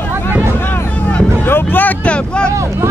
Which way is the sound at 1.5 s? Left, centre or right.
Left.